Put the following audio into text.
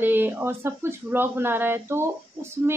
और सब कुछ व्लॉग बना रहा है, तो उसमें।